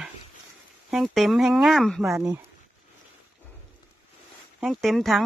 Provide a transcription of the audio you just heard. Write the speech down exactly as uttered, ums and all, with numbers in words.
แห้งเต็มแห้งงามบาดนี้ แห้งเต็มถัง